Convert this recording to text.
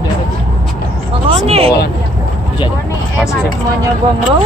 Bang Roni. Masih. Semuanya Bang Roni.